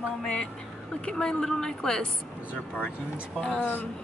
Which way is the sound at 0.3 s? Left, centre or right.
Centre.